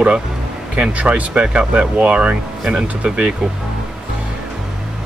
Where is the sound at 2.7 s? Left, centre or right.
Centre.